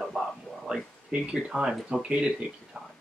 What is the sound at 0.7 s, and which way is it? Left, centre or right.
Speech, centre.